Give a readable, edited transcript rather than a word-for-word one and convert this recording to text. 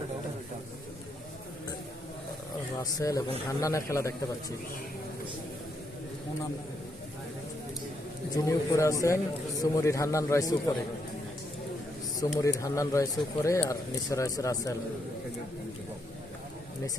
রাসেল এবং হান্নানের খেলা দেখতে পাচ্ছি। যিনি উপরে আছেন সুমুরির হান্নান রয়েছে উপরে, সুমুরির হান্নান রয়েছে উপরে, আর নিচে রয়েছে রাসেল। নিচে।